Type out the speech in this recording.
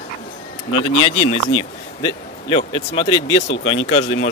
Но это не один из них. Да, Лех, это смотреть без толку, а не каждый может.